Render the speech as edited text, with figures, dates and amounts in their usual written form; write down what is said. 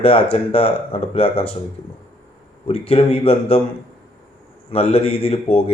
Agenda നടപ്പിലാക്കാൻ ശ്രമിക്കുന്നു. ഒരിക്കലും ഈ ബന്ധം നല്ല രീതിയിൽ.